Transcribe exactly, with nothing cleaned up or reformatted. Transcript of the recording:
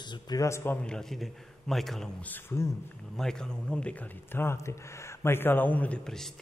Să privească oamenii la tine mai ca la un sfânt, mai ca la un om de calitate, mai ca la unul de prestigiu.